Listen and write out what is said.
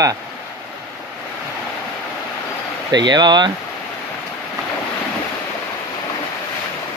Se lleva, va.